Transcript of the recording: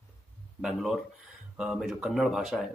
बैंगलोर में जो कन्नड़ भाषा है।